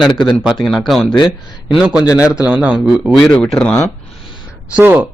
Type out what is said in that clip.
நடக்குதுன்னு பார்த்தீங்கன்னாக்கா வந்து இன்னும் கொஞ்ச நேரத்தில் வந்து அவன் உயிரை விட்டுறான். ஸோ.